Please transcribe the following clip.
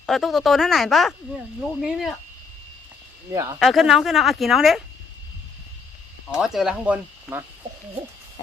เออตุ๊กโตๆนั่นไหนปะ เนี่ยลูกนี้เนี่ย เนี่ยเหรอ เออขึ้นน้องขึ้นน้องเอากี่น้องดิ อ๋อเจอแล้วข้างบนมา โอ้โห